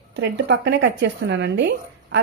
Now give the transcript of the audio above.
Thread పక్కనే cut చేస్తున్నానండి.